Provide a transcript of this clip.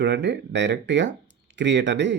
చూడండి, డైరెక్ట్గా క్రియేట్ అని.